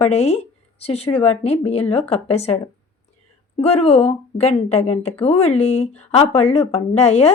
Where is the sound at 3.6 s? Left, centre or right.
Left.